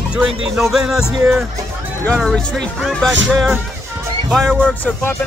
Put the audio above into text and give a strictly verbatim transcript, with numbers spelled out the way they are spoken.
Doing the novenas here. We got our retreat group back there. Fireworks are popping.